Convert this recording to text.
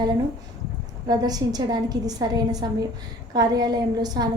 ప్రదర్శించడానికి ఇది సరైన సమయం. కార్యాలయంలో.